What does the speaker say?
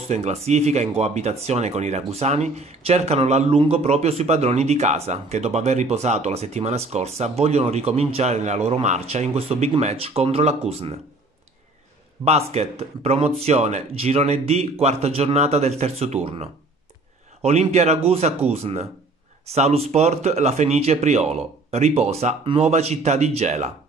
In classifica, in coabitazione con i ragusani, cercano l'allungo proprio sui padroni di casa, che dopo aver riposato la settimana scorsa vogliono ricominciare la loro marcia in questo big match contro la CUSN. Basket, promozione, girone D, quarta giornata del terzo turno. Olimpia Ragusa CUSN, Salusport La Fenice Priolo, riposa Nuova Città di Gela.